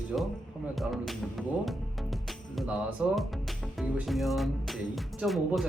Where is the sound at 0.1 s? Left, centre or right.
Centre.